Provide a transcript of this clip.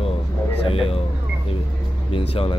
想要面向。